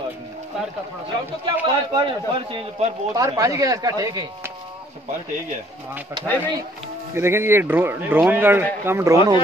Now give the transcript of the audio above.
पर चेंज पर बहुत पर पाज गया इसका, ठीक है। पर ठीक है। ये देखें, ये ड्रोन का कम ड्रोन हो।